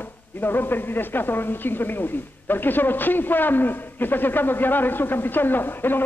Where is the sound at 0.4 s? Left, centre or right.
Left.